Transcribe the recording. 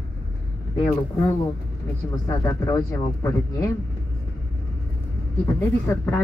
Belu kulu. Mi ćemo sada da prođemo pored nje. I da ne bi sad pravili